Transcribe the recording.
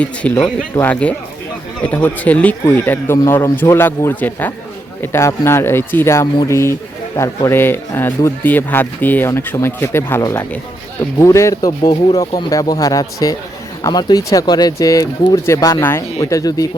ছিল একটু আগে। এটা হচ্ছে লিকুইড, একদম নরম ঝোলা গুড় যেটা। এটা আপনার এই চিড়া মুড়ি, তারপরে দুধ দিয়ে ভাত দিয়ে অনেক সময় খেতে ভালো লাগে। তো গুড়ের তো বহু রকম ব্যবহার আছে। আমার তো ইচ্ছা করে যে গুড় যে বানায় ওইটা যদি।